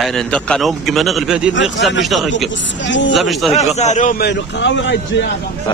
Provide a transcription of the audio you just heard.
Ɛnan da qqaren-awem ggem-aneɣ lbadil, niɣ xzar mamec da ɣa yeggem. Xzar mamec da ɣa yeggem.